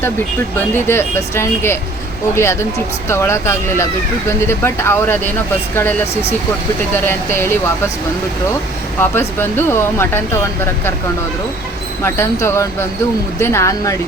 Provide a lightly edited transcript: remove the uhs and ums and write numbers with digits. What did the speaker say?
ಬಿಟ್ಬಿಟ್ಟು ಬಂದಿದ್ದೆ ಬಸ್ ಸ್ಟ್ಯಾಂಡ್ಗೆ. ಹೋಗಲಿ, ಅದನ್ನು ಕ್ಲಿಪ್ಸ್ ತೊಗೊಳಕ್ಕಾಗಲಿಲ್ಲ, ಬಿಟ್ಬಿಟ್ಟು ಬಂದಿದ್ದೆ. ಬಟ್ ಅವ್ರು ಅದೇನೋ ಬಸ್ಗಳೆಲ್ಲ CC ಕೊಟ್ಬಿಟ್ಟಿದ್ದಾರೆ ಅಂತ ಹೇಳಿ ವಾಪಸ್ ಬಂದುಬಿಟ್ರು. ವಾಪಸ್ ಬಂದು ಮಟನ್ ತೊಗೊಂಡು ಬರೋಕ್ಕೆ ಕರ್ಕೊಂಡು ಹೋದರು. ಮಟನ್ ತೊಗೊಂಡು ಬಂದು ಮುದ್ದೆ ನಾನು ಮಾಡಿದ್ದೆ.